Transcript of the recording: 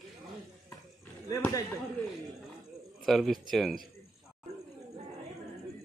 Service change.